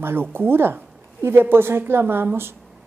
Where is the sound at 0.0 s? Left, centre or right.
Right.